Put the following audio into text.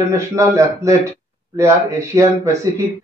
International athlete player Asian Pacific.